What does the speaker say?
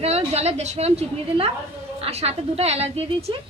জলে 150 গ্রাম চিনি দিলাম, আর সাথে দুটো এলাচ দিয়ে দিয়েছি।